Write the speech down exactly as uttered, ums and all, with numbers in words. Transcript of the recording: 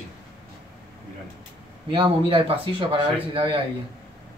Mirá. Mirá cómo mira el pasillo para ver si la ve alguien.